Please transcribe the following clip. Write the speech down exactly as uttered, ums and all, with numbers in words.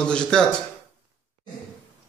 De teto?